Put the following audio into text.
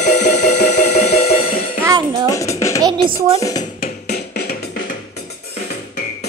I don't know. In this one.